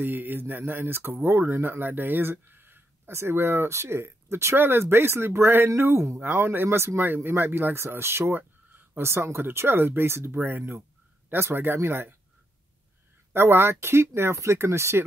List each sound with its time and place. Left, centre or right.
0.0 s speech: right
6.1 s speech: right
13.3 s speech: right